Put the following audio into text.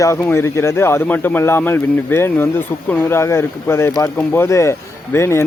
இருக்கிறது. அது மட்டுமல்லாமல் வேன் வந்து சுக்கு நூறாக இருப்பதை பார்க்கும்போது வேன்.